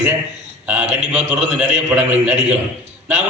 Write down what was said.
கண்டிப்பாக தொடர்ந்து நிறைய படங்களை நடிக்கலாம். நான்.